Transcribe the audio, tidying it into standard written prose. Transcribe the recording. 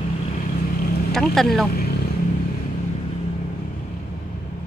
Trắng tinh luôn.